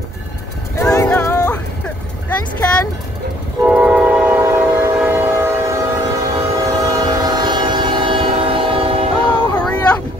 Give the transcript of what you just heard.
Here they go. Thanks, Ken. Oh, hurry up.